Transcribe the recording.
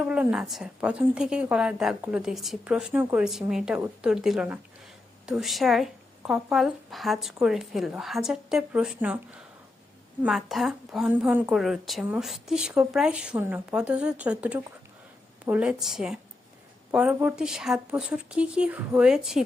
বলল, না স্যার, প্রথম থেকেই গলার দাগগুলো দেখছি, প্রশ্ন করেছি, মেয়েটা উত্তর দিল না। তুষার কপাল ভাঁজ করে ফেলল। হাজারটা প্রশ্ন মাথা ভন ভন করে উঠছে, মস্তিষ্ক প্রায় শূন্য। পদ্মজা যতটুকু বলেছে, পরবর্তী 7 বছর কি কি হয়েছিল।